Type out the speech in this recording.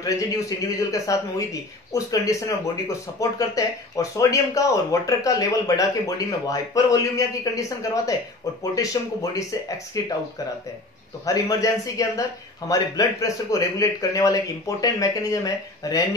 Tragedy उस individual के साथ में हुई थी, उस कंडीशन में बॉडी को सपोर्ट करते हैं और सोडियम का और वाटर का लेवल बढ़ा के बॉडी में हाइपरवोल्यूमिया की कंडीशन करवाते हैं और पोटेशियम को बॉडी से एक्सक्रीट आउट कराते हैं। तो हर इमरजेंसी के अंदर हमारे ब्लड प्रेशर को रेगुलेट करने वाला एक इंपॉर्टेंट मैकेनिज्म है।